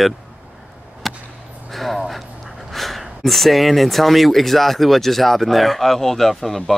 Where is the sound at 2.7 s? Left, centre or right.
Centre.